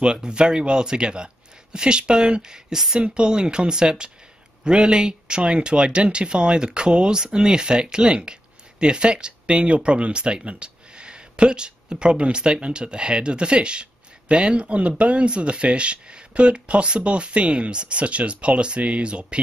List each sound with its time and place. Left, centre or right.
0.0 s speech: right
15.2 s speech: right